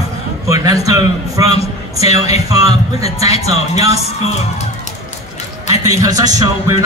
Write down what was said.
Huỳnh Anh Thư from CLA4 with the title Your School. I think her show will.